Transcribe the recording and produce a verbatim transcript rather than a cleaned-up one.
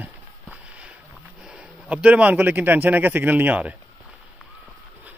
अब्दुलरहमान को लेकिन टेंशन है कि सिग्नल नहीं आ रहे।